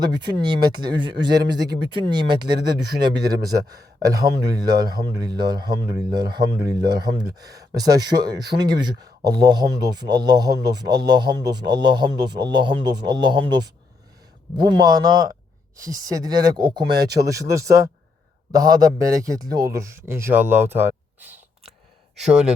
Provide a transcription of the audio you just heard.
Bütün nimetli, üzerimizdeki bütün nimetleri de düşünebiliriz mesela. Elhamdülillah, elhamdülillah, elhamdülillah, elhamdülillah, elhamdülillah. Mesela şunun gibi düşün. Allah'a hamdolsun, Allah'a hamdolsun, Allah'a hamdolsun, Allah'a hamdolsun, Allah'a hamdolsun, Allah'a hamdolsun. Bu mana hissedilerek okumaya çalışılırsa daha da bereketli olur inşallah. Teala. Şöyle.